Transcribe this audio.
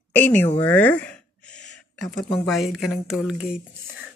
Anywhere, dapat magbayad ka ng toll gate.